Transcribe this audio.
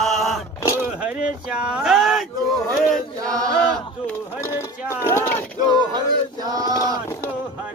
जोहरच्या जोहरच्या जोहरच्या जोहरच्या. जोहर.